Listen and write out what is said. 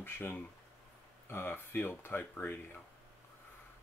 Field type radio.